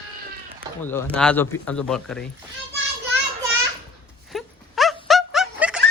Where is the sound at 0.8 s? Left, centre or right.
Centre.